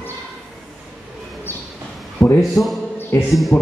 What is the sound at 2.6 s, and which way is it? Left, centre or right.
Speech, left.